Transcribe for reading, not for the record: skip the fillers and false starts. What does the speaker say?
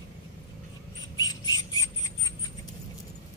(no speech)